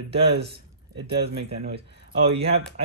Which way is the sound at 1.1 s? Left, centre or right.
Right.